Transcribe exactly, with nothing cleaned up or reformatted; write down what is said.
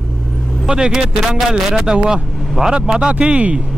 वो देखिए तिरंगा लहराता हुआ, भारत माता की।